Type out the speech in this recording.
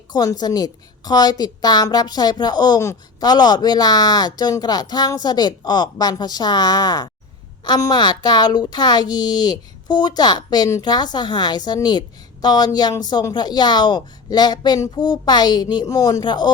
คนสนิท คอยติดตามรับใช้พระองค์ตลอดเวลาจนกระทั่งเสด็จออกบรรพชา อำมาตย์กาลุทายี ผู้จะเป็นพระสหายสนิทตอนยังทรงพระเยาว์และเป็นผู้ไปนิมนต์พระ